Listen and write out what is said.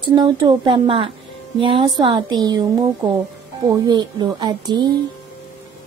ကျွန်ုပ်တို့ဘက်မှ များစွာသင်ယူမှုကို ပို၍လိုအပ်သည်။